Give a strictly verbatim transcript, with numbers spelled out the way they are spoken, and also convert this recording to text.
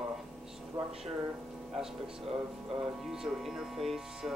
structure, aspects of uh, user interface. Uh,